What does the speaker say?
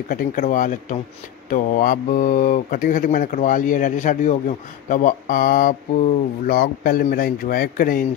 Cutting करवा लेता हूँ। तो अब कटिंग शटिंग मैंने करवा ली है, रेडी शेडी हो गया हूँ। तो अब आप व्लॉग पहले मेरा एंजॉय करें।